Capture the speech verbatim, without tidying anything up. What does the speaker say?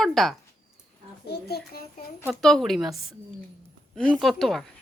কত হুড়ি মাছ, কত।